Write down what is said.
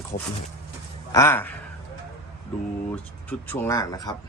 ครบนะ ดูชุดช่วงล่างนะครับ